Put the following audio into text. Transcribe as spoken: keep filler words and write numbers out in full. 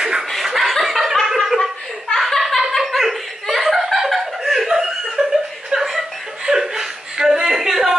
Kadiri naman.